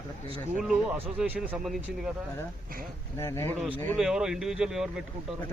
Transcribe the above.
School association సంబంధించింది కదా. ఇప్పుడు స్కూల్లో ఎవరో ఇండివిజువల్ ఎవరు పెట్టుకుంటారు?